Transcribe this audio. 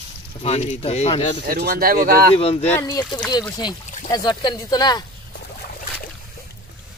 রুমান যাইবো গা। নিয়ে একটা ভিডিও বসে জটকান দিত না।